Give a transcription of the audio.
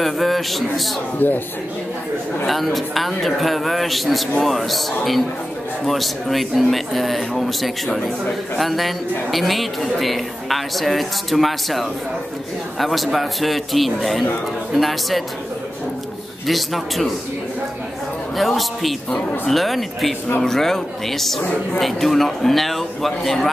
Perversions. Yes. And under perversions was written homosexuality. And then immediately I said to myself, I was about 13 then, and I said, this is not true. Those people, learned people who wrote this, they do not know what they write.